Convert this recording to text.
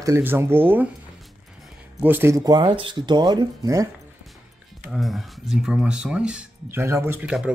Televisão boa. Gostei do quarto, escritório, né? As informações. Já já vou explicar pra